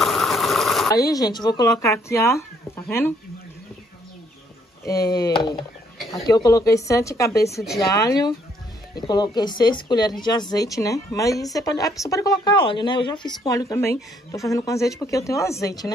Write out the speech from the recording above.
Aí, gente, vou colocar aqui, ó, tá vendo? Aqui eu coloquei 7 cabeças de alho e coloquei 6 colheres de azeite, né? Mas a pessoa pode colocar óleo, né? Eu já fiz com óleo também. Tô fazendo com azeite porque eu tenho azeite, né?